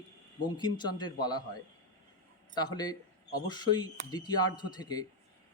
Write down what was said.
বঙ্কিমচন্দ্রের বলা হয়, তাহলে অবশ্যই দ্বিতীয়ার্ধ থেকে।